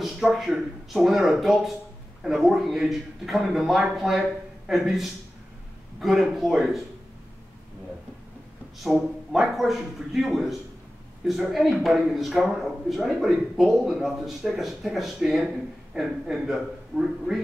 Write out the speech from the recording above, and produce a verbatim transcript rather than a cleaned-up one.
Structured so when they're adults and of working age to come into my plant and be good employees. Yeah. So my question for you is, is there anybody in this government, is there anybody bold enough to take a, take a stand and, and, and uh, re